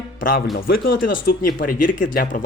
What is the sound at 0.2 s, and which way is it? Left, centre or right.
A man's voice, left.